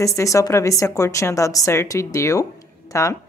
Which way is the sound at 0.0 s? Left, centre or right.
Left.